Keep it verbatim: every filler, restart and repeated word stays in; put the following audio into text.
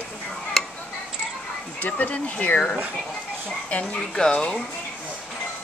You dip it in here and you go.